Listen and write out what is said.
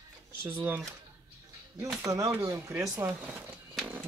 Шезлонг. И устанавливаем кресло.